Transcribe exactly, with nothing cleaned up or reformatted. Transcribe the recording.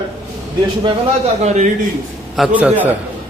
দিয়ে শুকায় ফেলা হয়, তার কারণে ready to use. আচ্ছা আচ্ছা।